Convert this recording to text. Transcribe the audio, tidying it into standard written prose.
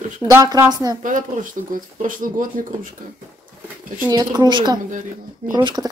Да, красная. Позапрошлый год. В прошлый год не кружка. Нет, кружка. Нет. Кружка.